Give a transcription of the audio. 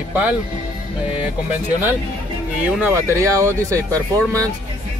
Convencional y una batería Odyssey Performance.